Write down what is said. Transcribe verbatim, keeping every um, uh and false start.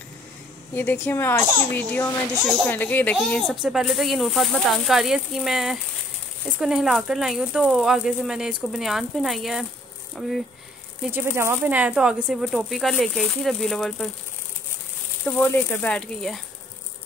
ये देखिए, मैं आज की वीडियो में जो शुरू करने लगी, ये देखिए, सबसे पहले तो ये नूर फातिमा तंग कर रही है, इसकी मैं इसको नहला कर लाई हूँ, तो आगे से मैंने इसको बनियान पहनाई है, अभी नीचे पजामा पहनाया है, तो आगे से वो टोपी का लेके आई थी रबीउल अव्वल पर, तो वो लेकर बैठ गई है।